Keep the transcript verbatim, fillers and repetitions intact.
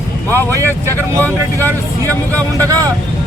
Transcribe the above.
మా వైఎస్ జగన్మోహన్ రెడ్డి గారు సీఎంగా ఉండగా.